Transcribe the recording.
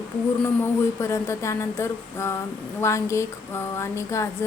पूर्ण मऊ होईपर्यंत. त्यानंतर वांगे आणि गाजर.